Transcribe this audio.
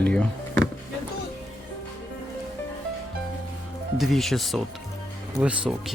2600 високі.